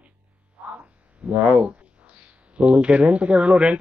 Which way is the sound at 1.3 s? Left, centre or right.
Right.